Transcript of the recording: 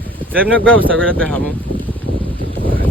যেমনি হোক ব্যবস্থা করে দেখামু।